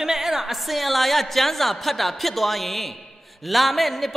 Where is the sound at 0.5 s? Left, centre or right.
Centre.